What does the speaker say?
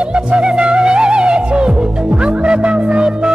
చిరునవ్వే. అమృతం.